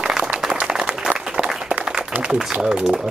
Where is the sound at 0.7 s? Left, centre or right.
Centre.